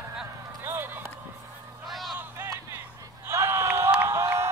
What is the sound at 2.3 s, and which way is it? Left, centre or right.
Music, right.